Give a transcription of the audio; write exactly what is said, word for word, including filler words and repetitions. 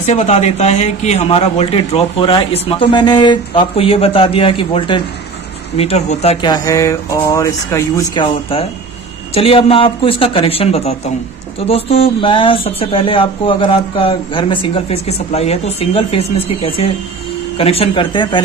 ऐसे बता देता है कि हमारा वोल्टेज ड्रॉप हो रहा है। इस तो मैंने आपको ये बता दिया कि वोल्टेज मीटर होता क्या है और इसका यूज क्या होता है। चलिए अब मैं आपको इसका कनेक्शन बताता हूँ। तो दोस्तों मैं सबसे पहले आपको, अगर आपका घर में सिंगल फेज की सप्लाई है तो सिंगल फेज में इसके कैसे कनेक्शन करते हैं पहले।